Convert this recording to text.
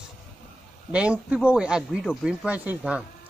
Then people will agree to bring prices down.